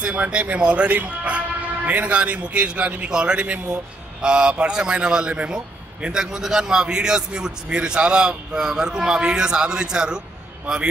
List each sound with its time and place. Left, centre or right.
0.0 s a man's voice: right